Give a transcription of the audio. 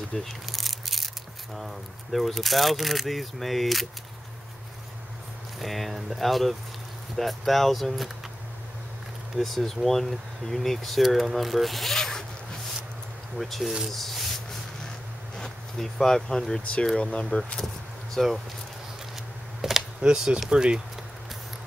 Edition. There was 1,000 of these made, and out of that 1,000, this is one unique serial number, which is the 500 serial number. So this is pretty